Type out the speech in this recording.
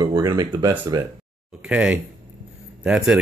But we're going to make the best of it. Okay, that's it.